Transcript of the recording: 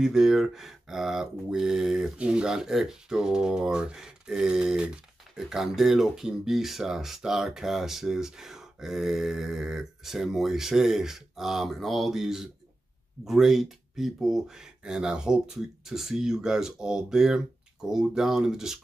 There with Ungan Hector, Candelo Kimbisa, Star Casses, San Moises, and all these great people. And I hope to see you guys all there. Go down in the